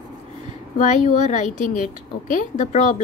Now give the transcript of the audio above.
Why you are writing it, okay, the problem.